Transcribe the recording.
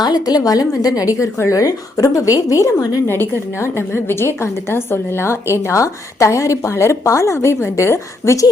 காலத்துல வலம் வந்த நடிகர்களுள் ரொம்பவே வீரமான நடிகர்னா நம்ம விஜயகாந்த் தான் சொல்லலாம். ஏன்னா தயாரிப்பாளர் பாலாவே வந்து விஜய்.